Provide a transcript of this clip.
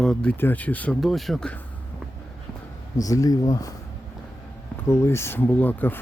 Дитячий садочок. Зліва колись була кафе.